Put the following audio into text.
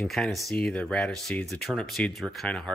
You can kind of see the radish seeds. The turnip seeds were kind of hard.